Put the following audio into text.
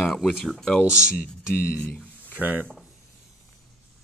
With your LCD, okay?